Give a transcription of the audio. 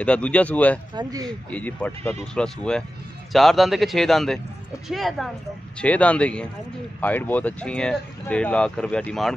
ਇਹਦਾ दूजा सूआ है? हाँ जी। ये जी पठ का दूसरा सूआ है। चार ਦੰਦ के छः ਦੰਦ है? 6 ਦੰਦ। 6 ਦੰਦ ही है। हाँ जी। हाइट बहुत अच्छी है। 1.5 लाख रुपया डिमांड।